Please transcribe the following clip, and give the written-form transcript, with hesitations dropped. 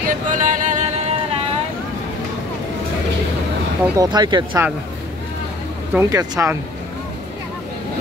好多太極餐，總結餐。